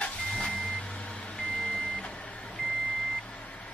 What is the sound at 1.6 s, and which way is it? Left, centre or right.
Reversing beeps, centre.